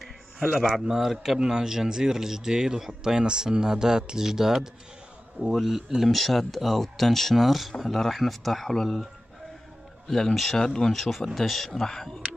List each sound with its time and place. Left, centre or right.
0.8 s speech: centre
6.0 s speech: centre
10.6 s speech: centre
10.9 s speech: centre
11.8 s speech: centre